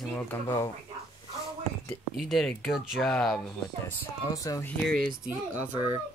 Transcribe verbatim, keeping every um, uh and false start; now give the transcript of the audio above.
World Gumball, you did a good job with this. Also, here is the other.